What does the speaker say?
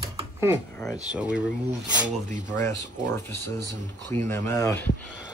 All right, so we removed all of the brass orifices and cleaned them out.